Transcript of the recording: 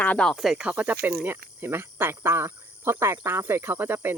ดอกเสร็จเขาก็จะเป็นเนี่ยเห็นไหมแตกตาพอแตกตาเสร็จเขาก็จะเป็น